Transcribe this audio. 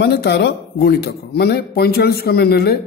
ମାନେ ତାର ଗୁଣିତକ, ମାନେ 45କୁ ଆମେ ନେଲେ।